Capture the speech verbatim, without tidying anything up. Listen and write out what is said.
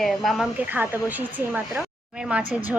মামামকে খাওয়াতে বসিয়েছি মাত্র। মাছের ঝোল।